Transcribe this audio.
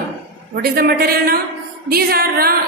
What is the material now? These are